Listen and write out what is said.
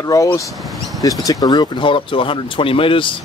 Rollers. This particular reel can hold up to 120 metres.